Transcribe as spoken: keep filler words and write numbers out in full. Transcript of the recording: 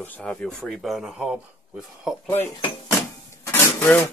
You also have your three burner hob with hot plate, grill.